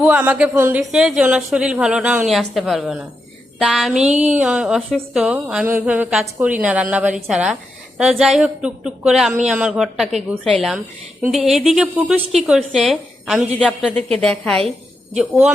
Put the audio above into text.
ও আমাকে ফোন দিচ্ছে যে ওনার শরীর ভালো না, উনি আসতে পারবে না। তা আমি অসুস্থ, আমি ওইভাবে কাজ করি না রান্নাবাড়ি ছাড়া। তা যাই হোক, টুকটুক করে আমি আমার ঘরটাকে গুছাইলাম। কিন্তু এইদিকে পুটুস কি করছে আমি যদি আপনাদেরকে দেখাই, যে ও।